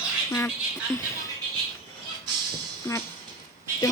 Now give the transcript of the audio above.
มา มา